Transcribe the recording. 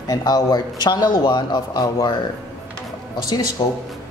And our channel 1 of our oscilloscope.